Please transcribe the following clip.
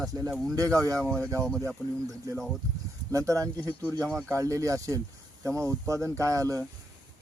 असलेल्या उंडेगाव या गावामध्ये आपण येऊन भेटलेलो आहोत. नंतर आणखी ही तूर जेव्हा काढलेली असेल तेव्हा उत्पादन काय आलं?